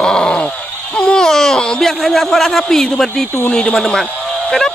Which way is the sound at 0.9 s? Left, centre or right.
Centre.